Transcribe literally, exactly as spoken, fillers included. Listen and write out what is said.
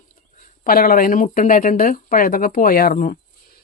പല കളർ അതിന് മുട്ടുണ്ടായിട്ടുണ്ട്, പഴയതൊക്കെ പോയായിരുന്നു.